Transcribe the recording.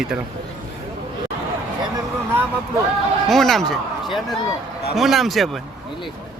તરફ. ચેનલનું નામ આપણું. શું નામ છે? ચેનલનું. શું નામ છે પણ? નિલેશ.